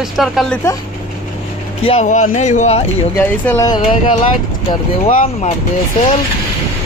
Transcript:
Start कर लेते, क्या हुआ नहीं हुआ, ये हो गया, इसे रहेगा लाइट कर दे वन, मार दे सेल।